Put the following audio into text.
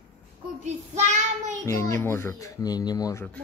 Купить самые Не, не может. Не, не может.